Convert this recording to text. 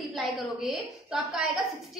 Multiply करोगे तो आपका आएगा 60।